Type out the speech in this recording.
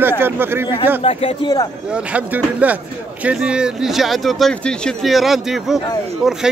المملكة المغربية. كثيرة. الحمد لله. كاين اللي جا عنده ضيف تيشد ليه rendez-vous.